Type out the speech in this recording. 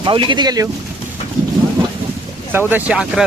माऊली, किती गेली हो? 1411.